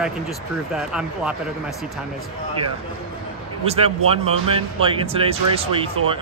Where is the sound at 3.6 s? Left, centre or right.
Centre.